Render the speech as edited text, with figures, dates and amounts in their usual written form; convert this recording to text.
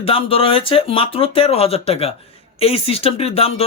দাম ধরা হয়েছে মাত্র 13,000 টাকা। এই সিস্টেমটির দাম।